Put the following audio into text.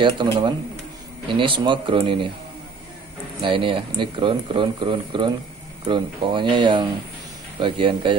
Ya teman-teman, ini semua ground ini. Nah ini ya, ini ground, ground, ground, ground, ground. Pokoknya yang bagian kayak